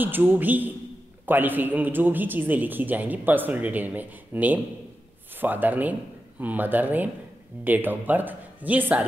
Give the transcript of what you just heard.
जो भी चीज़ें लिखी जाएंगी पर्सनल डिटेल में, name, father name, mother name, date of birth, ये सारी।